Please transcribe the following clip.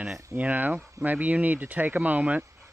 You know, maybe you need to take a moment.